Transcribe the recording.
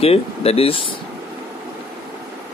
Okay, that is.